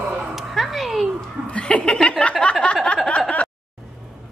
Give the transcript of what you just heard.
Hi.